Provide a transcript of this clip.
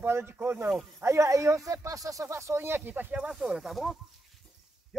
Bola de couro não. Aí você passa essa vassourinha aqui, tá aqui a vassoura, tá bom?